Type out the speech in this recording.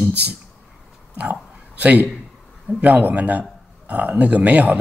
志。好，所以让我们呢，那个美好的。